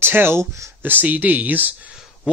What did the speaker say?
Tell the CDs